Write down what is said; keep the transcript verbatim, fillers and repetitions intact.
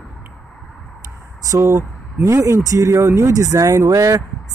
So new interior, new design where.